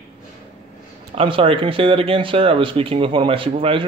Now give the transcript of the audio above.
I'm sorry, can you say that again, sir? I was speaking with one of my supervisors.